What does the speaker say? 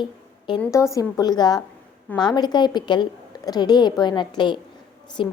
ఎంతో సింపుల్గా మామిడికాయ పికెల్ రెడీ అయిపోయినట్లే.